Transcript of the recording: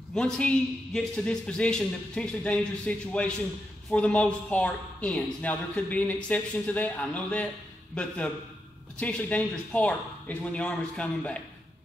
Once he gets to this position, the potentially dangerous situation, for the most part, ends. Now, there could be an exception to that, I know that, but the potentially dangerous part is when the arm is coming back.